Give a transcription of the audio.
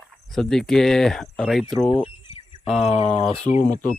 ಸದ್ಯಕ್ಕೆ ರೈತರು ಹಸು ಮತ್ತು.